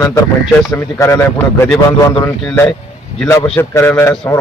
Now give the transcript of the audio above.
नंतर पंचायत समिती कार्यालयापुढे गदी बांधू आंदोलन केलेलं आहे. जिल्हा परिषद कार्यालयासमोर.